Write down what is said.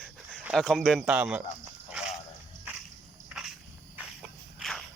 อาคอมเดินตามอ่ะ เขาว่าอะไร